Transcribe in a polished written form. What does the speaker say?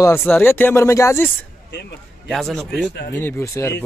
Sizlarga temirmi gazingiz? Temir. Gazini quyib minib yursanglar.